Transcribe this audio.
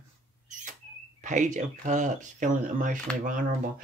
Page of Cups, feeling emotionally vulnerable.